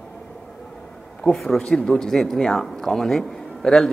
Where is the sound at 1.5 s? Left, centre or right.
Centre.